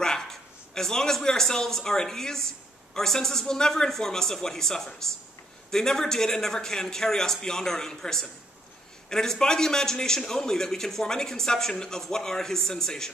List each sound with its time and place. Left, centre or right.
0.0 s a man's voice: centre